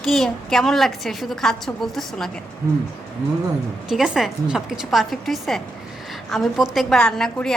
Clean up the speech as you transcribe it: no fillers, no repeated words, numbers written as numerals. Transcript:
কি কেমন লাগছে? শুধু খাচ্ছ, বলতেছো না কেন? মজা আছে। ঠিক আছে, সবকিছু পারফেক্ট হয়েছে। আমি প্রত্যেকবার রান্না করি।